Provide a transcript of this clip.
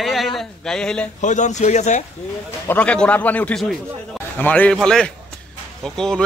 গাড়ী আহিলে। সেইজন চিঞৰি আছে, পটককৈ গদাটো আনি উঠিছোহি। আমাৰ এইফালে সকলোৱে।